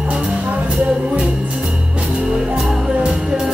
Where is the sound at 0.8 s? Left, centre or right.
Right.